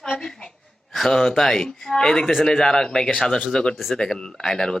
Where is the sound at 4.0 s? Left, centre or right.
Centre.